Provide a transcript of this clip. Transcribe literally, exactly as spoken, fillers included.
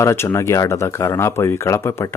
ಚೆನ್ನಾಗಿ ಆಡದ ಕಾರಣ ಪವಿ ಕಳಪೆ.